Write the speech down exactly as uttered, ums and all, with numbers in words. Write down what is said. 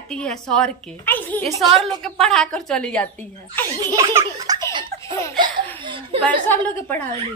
है सर के, ये सर लोग के पढ़ा कर चली जाती है, पर सर लोग के पढ़ा।